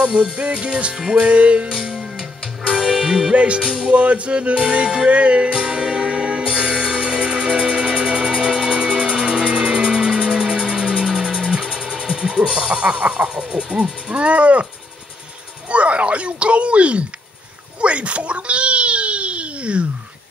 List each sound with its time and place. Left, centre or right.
0.0 s music: right
0.9 s music: right
1.2 s music: right
1.7 s music: right
3.5 s music: right
5.1 s a sound: right
5.5 s music: right
14.2 s a sound: right
15.7 s speech: right